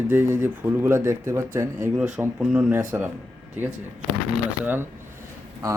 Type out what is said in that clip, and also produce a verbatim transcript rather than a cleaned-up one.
যে এই যে ফুলগুলো দেখতে পাচ্ছেন, এগুলো সম্পূর্ণ ন্যাচারাল, ঠিক আছে, সম্পূর্ণ ন্যাচারাল।